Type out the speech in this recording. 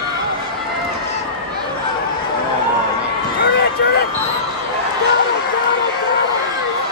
No, no, not. Turn it, turn it!